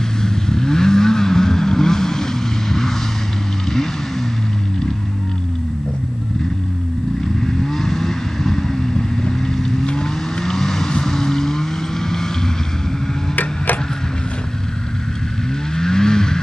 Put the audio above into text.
(no speech)